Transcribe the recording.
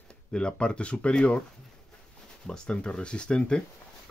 De la parte superior, bastante resistente.